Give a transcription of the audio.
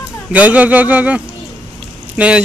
Go, go, go, go, go. Nih.